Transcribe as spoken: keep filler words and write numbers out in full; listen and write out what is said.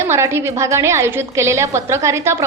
मराठी विभागाने आयोजित केलेल्या पत्रकारिता.